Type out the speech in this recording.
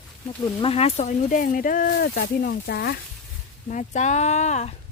มาหลุนมาหาซอยหนูแดงในเด้อจ้าพี่น้องจ้า มาจ้า